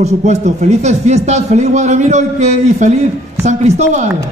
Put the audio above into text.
Por supuesto, felices fiestas, feliz Guadramiro y feliz San Cristóbal.